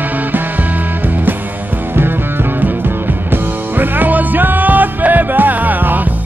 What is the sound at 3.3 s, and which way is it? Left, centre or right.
Music, right.